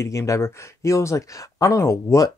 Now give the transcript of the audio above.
Game Diver. He was like, I don't know what.